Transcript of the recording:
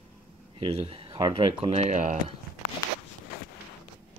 Here's the hard drive connect.